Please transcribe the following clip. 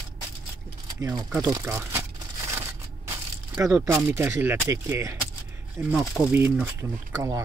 Joo, katsotaan. Katsotaan, mitä sillä tekee. En mä oo kovin innostunut kalaa.